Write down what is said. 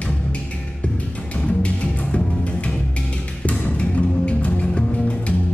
(no speech)